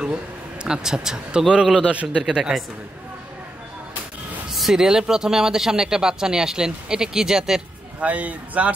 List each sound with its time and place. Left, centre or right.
0.7 s a man's voice: centre
4.6 s speech: centre
8.0 s a man's voice: right